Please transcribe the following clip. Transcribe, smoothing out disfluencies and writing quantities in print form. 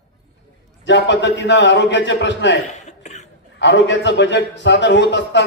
ज्या पद्धतीनं आरोग्याचे प्रश्न आहेत, आरोग्याचं बजेट सादर होत असताना.